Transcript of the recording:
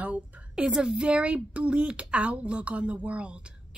Hope is a very bleak outlook on the world.